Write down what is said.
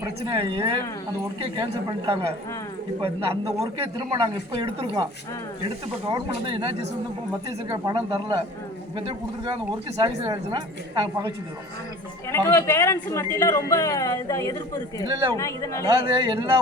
பிரச்சனையாகி அந்த ஒர்க்கே கேன்சல் பண்ணிட்டாங்க. இப்போ அந்த ஒர்க்கே திரும்ப நாங்கள் இப்போ எடுத்திருக்கோம். எடுத்து இப்போ கவர்மெண்ட் வந்து என்ஆர்ஜிஎஸ் வந்து இப்போ மத்திய சர்க்கார் பணம் தரல. இப்போ திரும்ப கொடுத்துருக்காங்க. அந்த ஒர்க்கு சாங்ஷன் ஆயிடுச்சுன்னா நாங்கள் பகைச்சு தரோம். எனக்கு பேரண்ட்ஸ் மத்தியில ரொம்ப இதா எதிர்ப்பு இருக்கு. இல்லை, அதாவது எல்லா